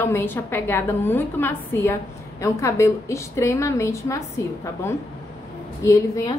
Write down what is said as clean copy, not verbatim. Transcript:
Realmente a pegada muito macia, é um cabelo extremamente macio, tá bom? E ele vem